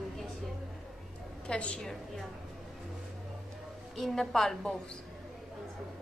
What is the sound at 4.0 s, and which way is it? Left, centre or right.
Speech, centre.